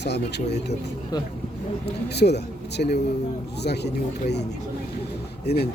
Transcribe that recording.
Саме чуєте. Всюди, в цілій Західній Україні. І не.